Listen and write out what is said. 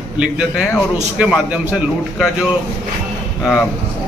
लिख देते हैं और उसके माध्यम से लूट का जो।